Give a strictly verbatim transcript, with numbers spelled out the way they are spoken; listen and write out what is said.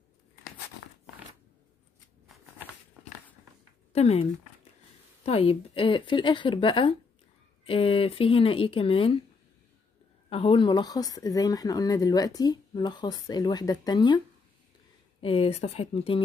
تمام. طيب في الآخر بقى في هنا إيه كمان؟ اهو الملخص زي ما إحنا قلنا دلوقتي، ملخص الوحدة التانية صفحة ميتين.